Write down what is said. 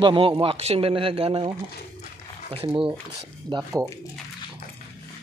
Ba mo action ba na sa gana oh. Kasi mo dako.